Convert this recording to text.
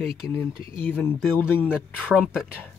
Taken into even building the trumpet.